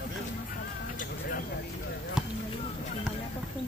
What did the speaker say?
Y me dijo que si no me acostumbro.